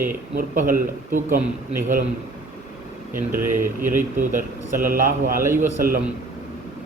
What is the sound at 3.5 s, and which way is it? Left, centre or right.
Speech, centre.